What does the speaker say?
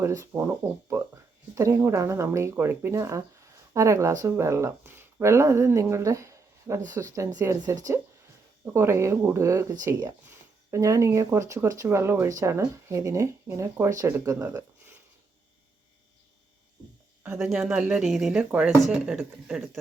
ഒരു സ്പൂണ് ഉപ്പ്. ഇത്രയും കൂടാണ് നമ്മൾ ഈ പിന്നെ അര ഗ്ലാസ് വെള്ളം. അത് നിങ്ങളുടെ കൺസിസ്റ്റൻസി അനുസരിച്ച് കുറയുകയോ കൂടുകയോ ഒക്കെ ചെയ്യാം. അപ്പം ഞാനിങ്ങനെ കുറച്ച് കുറച്ച് വെള്ളം ഒഴിച്ചാണ് ഇതിനെ ഇങ്ങനെ കുഴച്ചെടുക്കുന്നത്. അത് ഞാൻ നല്ല രീതിയിൽ കുഴച്ച് എടുത്തത്.